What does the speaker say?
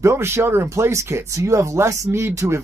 Build a shelter-in-place kit so you have less need to